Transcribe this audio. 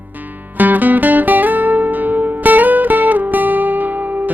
(no speech)